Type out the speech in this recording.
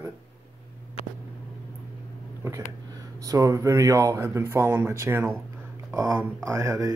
Okay, so if any of y'all have been following my channel, I had a